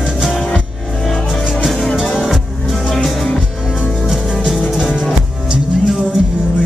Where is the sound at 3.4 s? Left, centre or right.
Centre.